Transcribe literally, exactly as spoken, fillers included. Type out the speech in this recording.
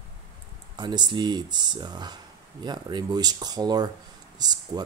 Honestly, it's uh, yeah, rainbowish color. It's quite.